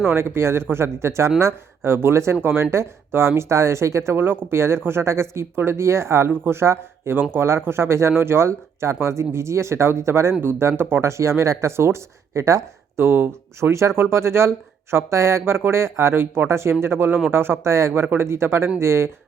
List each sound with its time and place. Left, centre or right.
0.1 s speech: right
13.0 s speech: right